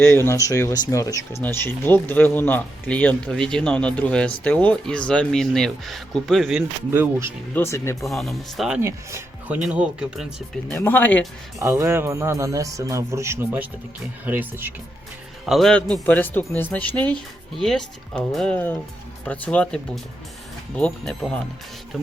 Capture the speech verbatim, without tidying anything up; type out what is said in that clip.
Нашою восьмерочкою. Значить, блок двигуна клієнт відігнав на друге С Т О і замінив. Купив він беушний. В досить непоганому стані. Хонінговки, в принципі, немає, але вона нанесена вручну, бачите, такі рисочки. Але, ну, перестук незначний є, але працювати буде. Блок непоганий. Тому